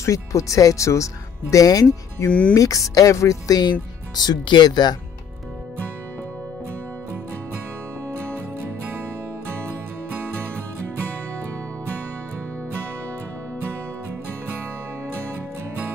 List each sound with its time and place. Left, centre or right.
0.0 s speech: left
2.2 s speech: centre
2.5 s speech: left
4.1 s speech: left